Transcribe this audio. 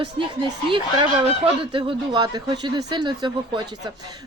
Сніг не сніг, треба виходити годувати, хоч і не сильно цього хочеться.